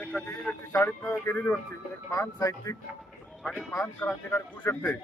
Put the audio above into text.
कधीही व्यक्ती शाळेत न गेलेली व्यक्ती एक महान साहित्यिक आणि महान क्रांतिकारक होऊ शकते.